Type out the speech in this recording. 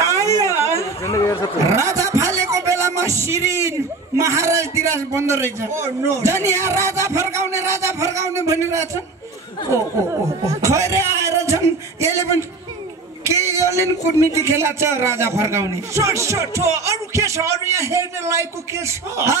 राजा फालेको बेलामा श्री महाराज दिराज बन्द रहेछ। झन् यहाँ राजा फर्काउने राजा फर्काउने भनिरहेछन्। खैरे आएर झन् यसले पनि के यसले नि कुटनीति खेला छ राजा फर्काउने। अरू के छ? अरू यहाँ हेर्ने लायकको के छ?